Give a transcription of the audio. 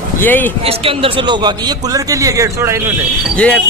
यही इसके अंदर से लोग बाकी, ये कूलर के लिए गेट छोड़ा इन्होंने। ये।